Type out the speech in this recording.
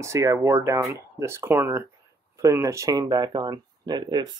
See, I wore down this corner putting the chain back on. It